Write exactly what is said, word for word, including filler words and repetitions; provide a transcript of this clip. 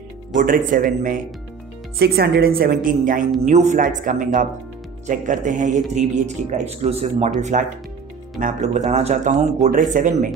Godrej seven में six hundred seventy nine new flats coming up. Check करते हैं ये three B H के का exclusive model flat. मैं आप लोग बताना चाहता हूँ गोदरेज सेवन में।